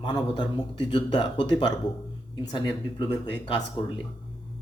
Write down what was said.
মানবতার মুক্তিযোদ্ধা হতে পারবো ইনসানিয়াত বিপ্লবের হয়ে কাজ করলে।